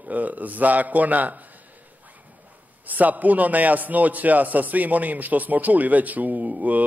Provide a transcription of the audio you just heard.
Zakona sa puno nejasnoća, sa svim onim što smo čuli već u